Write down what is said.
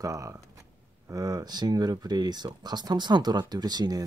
か。うん、シングルプレイリスト。カスタムサントラって嬉しいね。